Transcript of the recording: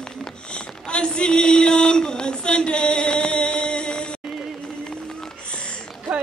Aziyambaza nde?